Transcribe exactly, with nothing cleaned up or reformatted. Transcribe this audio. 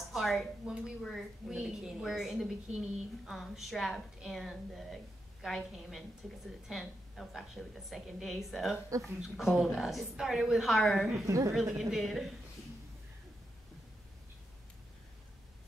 Part when we were In the we were in the bikini um, strapped, and the guy came and took us to the tent. That was actually like the second day, so Cold as. It started with horror. Really, it did.